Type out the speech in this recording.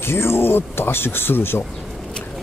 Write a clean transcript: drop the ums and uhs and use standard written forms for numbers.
ぎゅーっと圧縮するでしょ。